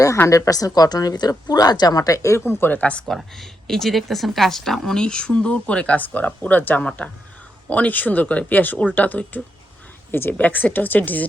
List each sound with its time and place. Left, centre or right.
0.3 s speech: left
2.6 s a woman's voice: left
3.1 s a woman's voice: centre; by 11.3 s left